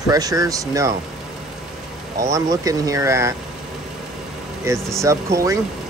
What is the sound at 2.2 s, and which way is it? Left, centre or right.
Speech, centre.